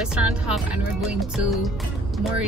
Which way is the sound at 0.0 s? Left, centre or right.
Centre.